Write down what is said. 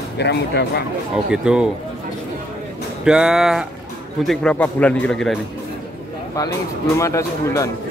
Kira Muda Farm. Oh gitu. Udah bunting berapa bulan nih kira-kira ini? Paling belum ada sebulan.